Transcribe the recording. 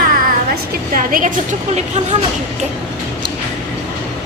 맛있겠다. 내가 저 초콜릿 판 하나 줄게.